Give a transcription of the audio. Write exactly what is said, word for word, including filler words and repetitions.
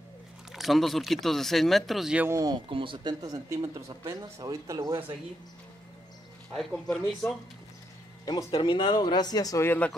Son dos surquitos de seis metros, llevo como setenta centímetros apenas. Ahorita le voy a seguir. Ahí con permiso. Hemos terminado, gracias. Hoy es la